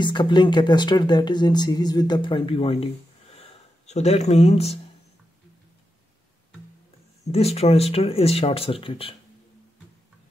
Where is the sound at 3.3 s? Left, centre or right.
Left.